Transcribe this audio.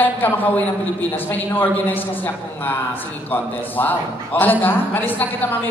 Time ka makauwi ng Pilipinas, may in-organize kasi akong singing contest. Wow. Oh, Talaga? Malista kita, Mami.